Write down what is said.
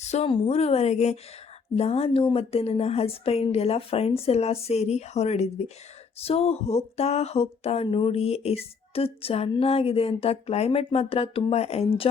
So 3:30ಗೆ ನಾನು ಮತ್ತು ನನ್ನ ಹಸ್ಬೆಂಡ್ ಎಲ್ಲ ಫ್ರೆಂಡ್ಸ್ ಎಲ್ಲ ಸೇರಿ ಹೊರಡಿದ್ವಿ. ಸೊ ಹೋಗ್ತಾ ಹೋಗ್ತಾ ನೋಡಿ ಎಷ್ಟು ಚೆನ್ನಾಗಿದೆ ಅಂತ. ಕ್ಲೈಮೇಟ್ ಮಾತ್ರ ತುಂಬ ಎಂಜಾಯ್.